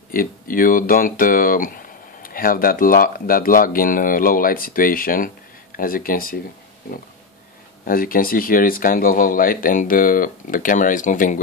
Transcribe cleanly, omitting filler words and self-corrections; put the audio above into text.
You don't have that lag in a low light situation, as you can see. As you can see here, it's kind of low light and the camera is moving.